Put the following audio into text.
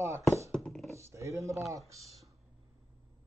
Box. Stayed in the box.